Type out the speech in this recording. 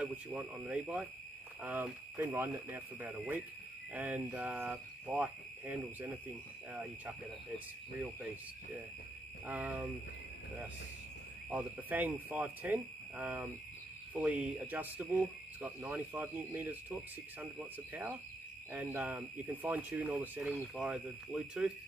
Which you want on an e-bike. Been riding it now for about a week, and bike handles anything you chuck at it. It's real beast, yeah. Yes. Oh, the Bafang 510, fully adjustable. It's got 95 newton meters torque, 600 watts of power, and you can fine tune all the settings via the Bluetooth.